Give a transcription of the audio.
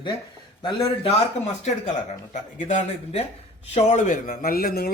നല്ലൊരു dark mustard കളറാണ് കേട്ടോ. ഇതാണ് ഇതിന്റെ ഷോൾ വരുന്നത്. നല്ല നീളം.